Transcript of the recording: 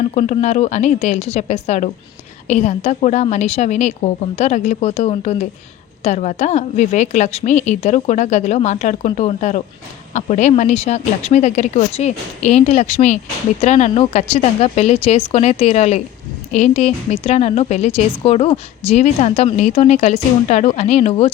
అనుకుంటున్నారు అని తేల్చి చెప్పేస్తాడు. ఇదంతా కూడా మనీషా విని కోపంతో రగిలిపోతూ ఉంటుంది. తర్వాత వివేక్, లక్ష్మి ఇద్దరు కూడా గదిలో మాట్లాడుకుంటూ ఉంటారు. అప్పుడే మనీషా లక్ష్మి దగ్గరికి వచ్చి, ఏంటి లక్ష్మి, మిత్ర నన్ను ఖచ్చితంగా పెళ్లి చేసుకునే తీరాలి. ఏంటి మిత్ర నన్ను పెళ్లి చేసుకోడు, జీవితాంతం నీతోనే కలిసి ఉంటాడు అని నువ్వు.